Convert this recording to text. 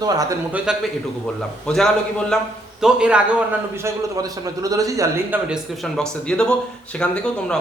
তোমার হাতের মুঠোয় থাকবে, এটুকু বললাম। বোঝা গেল কি বললাম? তো এর আগেও অন্যান্য বিষয়গুলো তোমাদের সামনে তুলে ধরেছি, যার লিঙ্ক আমি ডেসক্রিপশন বক্সে দিয়ে দেবো, সেখান থেকেও তোমরা।